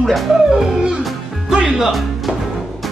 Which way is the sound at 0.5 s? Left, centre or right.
Centre.